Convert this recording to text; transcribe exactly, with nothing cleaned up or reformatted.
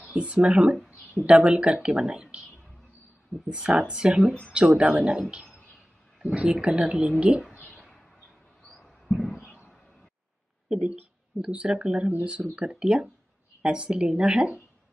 इसमें हम डबल करके बनाएंगे, सात से हम चौदह बनाएंगे। तो ये कलर लेंगे। ये देखिए दूसरा कलर हमने शुरू कर दिया। ऐसे लेना है।